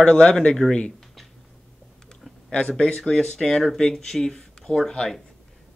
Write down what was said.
11 degree as basically a standard Big Chief port height.